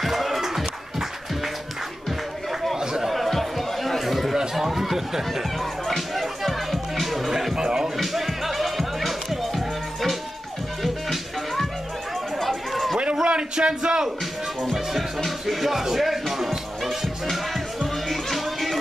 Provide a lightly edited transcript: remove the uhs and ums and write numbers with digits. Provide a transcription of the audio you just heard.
Way to run it, Chenzo! Good job, Chen.